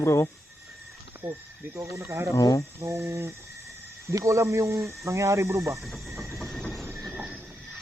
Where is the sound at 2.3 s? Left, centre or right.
Left.